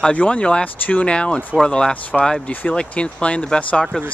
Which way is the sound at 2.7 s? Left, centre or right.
Left.